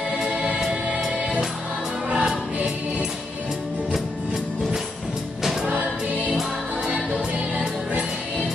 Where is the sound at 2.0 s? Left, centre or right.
Centre.